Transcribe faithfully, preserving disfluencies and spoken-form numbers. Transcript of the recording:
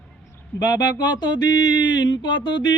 বাবা কতদিন কতদিন।